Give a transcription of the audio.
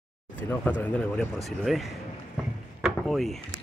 Continuamos para vender de Borea por Siloé. Hoy,